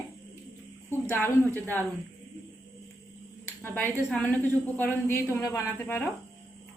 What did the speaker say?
খুব দারুণ হয়েছে, দারুণ। আর বাড়িতে সামান্য কিছু উপকরণ দিয়ে তোমরা বানাতে পারো।